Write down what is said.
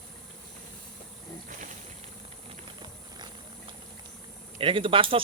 এটা কিন্তু বাঁশটাও।